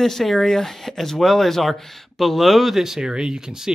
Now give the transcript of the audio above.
This area, as well as our below this area, you can see.